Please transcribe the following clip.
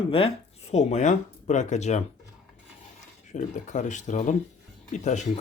Ve soğumaya bırakacağım. Şöyle bir de karıştıralım. Bir taşım.